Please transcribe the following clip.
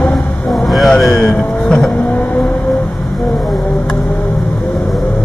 Et allez.